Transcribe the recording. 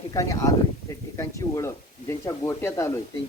ठिकाणी आलोय त्या ठिकाणची ओळख, ज्यांच्या गोट्यात आलोय.